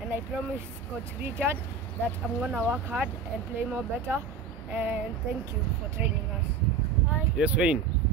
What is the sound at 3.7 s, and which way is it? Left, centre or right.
Speech, right.